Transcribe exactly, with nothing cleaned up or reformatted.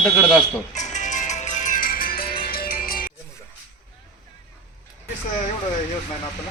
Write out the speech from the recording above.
करत असतो. एवढं हे होत नाही ना आपल्याला.